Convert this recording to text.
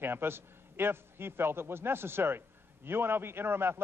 Campus if he felt it was necessary. UNLV interim athletic